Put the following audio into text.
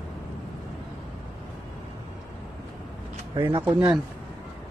Ayun ako niyan.